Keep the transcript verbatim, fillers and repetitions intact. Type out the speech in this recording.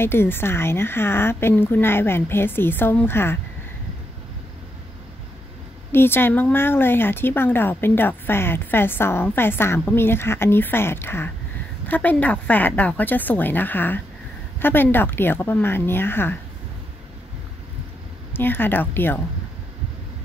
ตื่นสายนะคะ เป็นคุณนายแหวนเพชรสีส้มค่ะ ดีใจมากๆเลยค่ะ ที่บางดอกเป็นดอกแฝด แฝดสอง แฝดสามก็มีนะคะ อันนี้แฝดค่ะ ถ้าเป็นดอกแฝดดอกก็จะสวยนะคะ ถ้าเป็นดอกเดี่ยวก็ประมาณนี้ค่ะ เนี่ยค่ะ ดอกเดี่ยว